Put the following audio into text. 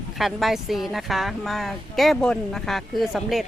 ขันบายสีนะคะ มาแก้บนนะคะ คือสำเร็จ